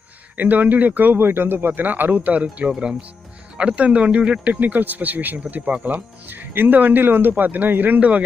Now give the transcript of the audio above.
இந்த வண்டியுடைய கர்ப் வெயிட் வந்து பார்த்தீங்கன்னா 66 கிலோகிராம்ஸ். அடுத்த இந்த வண்டியுடைய டெக்னிக்கல் ஸ்பெசிஃபிகேஷன் பற்றி பார்க்கலாம். இந்த வண்டியில் வந்து பார்த்தீங்கன்னா இரண்டு வகை.